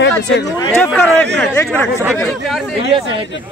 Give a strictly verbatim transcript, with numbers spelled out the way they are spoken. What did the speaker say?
चुप करो, एक मिनट, एक मिनट।